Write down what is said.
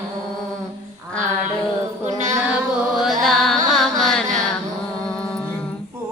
ఆడుకున పోదామ మనము.